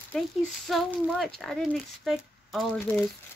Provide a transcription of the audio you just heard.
Thank you so much. I didn't expect all of this.